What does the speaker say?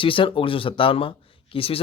ઈસવીસન 1957માં કે ઈસવીસન